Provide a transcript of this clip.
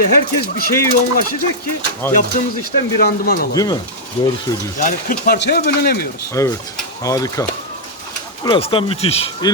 Herkes bir şeye yoğunlaşacak ki yaptığımız işten bir randıman alalım. Değil mi? Doğru söylüyorsun. Yani 40 parçaya bölünemiyoruz. Evet, harika. Burası da müthiş.